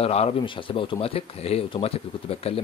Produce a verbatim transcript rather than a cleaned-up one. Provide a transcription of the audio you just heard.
عربي، مش هسيبها اوتوماتيك، هي اوتوماتيك اللي كنت بتكلم.